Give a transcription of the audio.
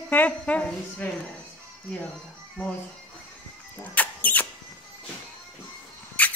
Kaži sve može. Jel da? Može. Da.